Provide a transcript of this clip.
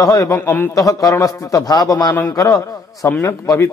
ଏବଂ ଅନ୍ତଃକରଣ ସ୍ଥିତ ଭାବମାନଙ୍କର ସମ୍ୟକ ପବିତ୍ର।